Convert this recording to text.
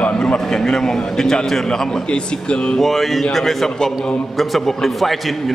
Waaw, mbirum africain, ñu ne moom dictateur la, xam nga. Dañ koy sikkal. Booy gëmee sa bopp, gëm sa bopp, di fighting.